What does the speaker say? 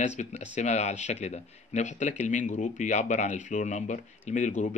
الناس بتقسمها على الشكل ده، ان بحط لك ال main group بيعبر عن ال floor number، ال middle group.